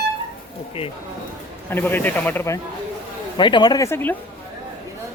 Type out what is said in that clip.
Okay. आणि बघा, इथे टमाटर पण आहे. भाई, टमाटर कैसा किलो?